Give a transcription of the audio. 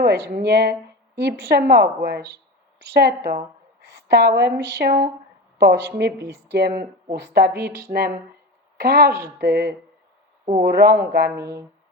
Mnie i przemogłeś. Przeto stałem się pośmiewiskiem ustawicznem. Każdy urąga mi.